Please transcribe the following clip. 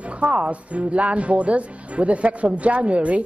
Cars through land borders with effect from January.